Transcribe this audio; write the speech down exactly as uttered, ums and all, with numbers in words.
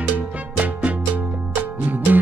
(no speech)